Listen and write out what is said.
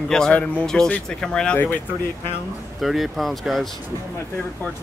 Go ahead and move those. Two seats, they come right out. They weigh 38 pounds. 38 pounds, guys. One of my favorite parts.